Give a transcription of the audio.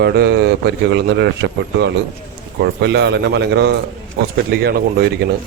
ഒരുപാട് പരിക്കുകളിൽ നിന്ന് രക്ഷപ്പെട്ടു ആള്. കുഴപ്പമില്ല. ആളെന്നെ മലങ്കര ഹോസ്പിറ്റലിലേക്കാണ് കൊണ്ടുപോയിരിക്കുന്നത്.